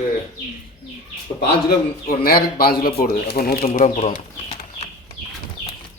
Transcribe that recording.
இப்போ 5 கிலோ ஒரு நேரத்துக்கு 5 கிலோ போடுது. அப்போ 150 ரூபா போடணும்.